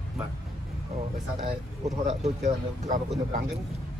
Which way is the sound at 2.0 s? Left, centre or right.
Right.